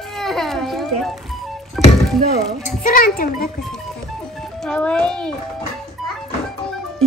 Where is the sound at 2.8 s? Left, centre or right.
Left.